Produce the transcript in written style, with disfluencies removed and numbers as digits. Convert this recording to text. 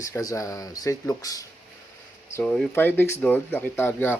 Scan sa St. Luke's. So, yung findings doon, nakita nga.